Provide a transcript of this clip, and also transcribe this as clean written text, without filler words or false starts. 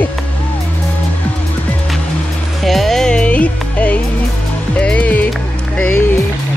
Hey, hey, hey, hey.